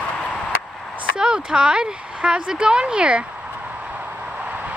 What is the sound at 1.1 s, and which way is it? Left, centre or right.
Speech, centre.